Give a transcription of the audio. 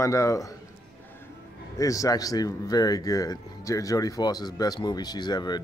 Find out it's actually very good. Jodie Foster's best movie she's ever